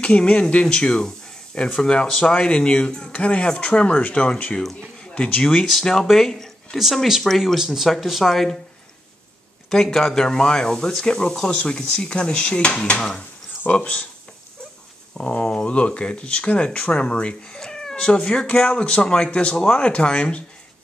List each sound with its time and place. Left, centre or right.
0.0 s a man's voice: left
5.5 s speech: centre
6.8 s speech: centre
9.7 s speech: centre
15.1 s speech: centre